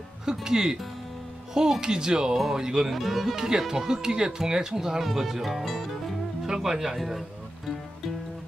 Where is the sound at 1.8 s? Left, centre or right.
Right.